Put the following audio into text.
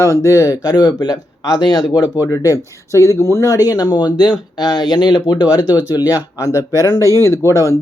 வந்து கருவேப்பிலை அதையும் அது கூட போட்டுட்டு, ஸோ இதுக்கு முன்னாடியே நம்ம வந்து எண்ணெயில் போட்டு வறுத்து வச்சோம் இல்லையா, அந்த பிரண்டையும் இது கூட வந்து.